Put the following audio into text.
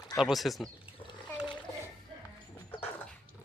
তারপর শেষ না।